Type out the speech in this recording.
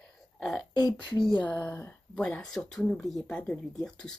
Et puis, voilà, surtout n'oubliez pas de lui dire tout ce